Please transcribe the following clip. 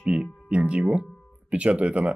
HP Indigo. Печатает она